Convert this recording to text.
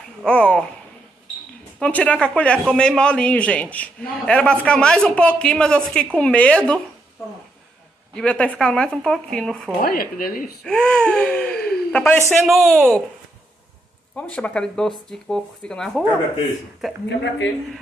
Ó. Estão tirando com a colher, ficou meio molinho, gente. Era pra ficar mais um pouquinho, mas eu fiquei com medo. Devia ter ficado mais um pouquinho no fogo. Olha que delícia. Tá parecendo... Como chama aquele doce de coco que fica na rua? Quebra-queixo. Quebra-queixo.